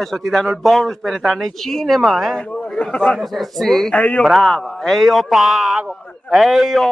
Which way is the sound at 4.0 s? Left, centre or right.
Left.